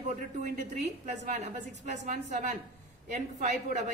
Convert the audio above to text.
போட்டு 2 into 3 plus 1, அப்ப 6 plus 1 7. N 5 போடு. அப்ப.